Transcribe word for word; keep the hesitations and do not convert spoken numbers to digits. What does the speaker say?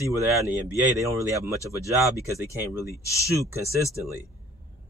Where they're at in the N B A, they don't really have much of a job because they can't really shoot consistently.